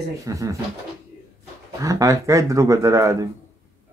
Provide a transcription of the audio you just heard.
A kaj drugo da radim?